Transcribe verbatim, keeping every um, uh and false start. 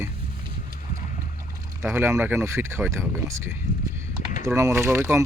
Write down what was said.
তাহলে আমরা কেন ফিড খাওয়াইতে হবে মাছকে? তুলনামূলকভাবে কম।